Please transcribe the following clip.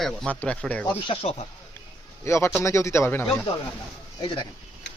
মাত্র 100 টাকা। অবিশ্বাস্য অফার। এই অফারটা আপনার কেউ দিতে পারবে না ভাইয়া। কেউ দিতে পারবে না। এই যে দেখেন।